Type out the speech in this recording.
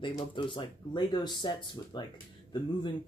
They love those like Lego sets with like the moving